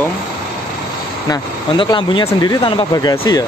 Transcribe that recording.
Nah, untuk lambungnya sendiri tanpa bagasi ya.